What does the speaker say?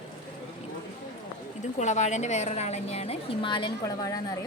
ഇതും കുളവാഴന്റെ വേറൊരാൾ തന്നെയാണ്, ഹിമാലയൻ കുളവാഴ എന്നറിയും.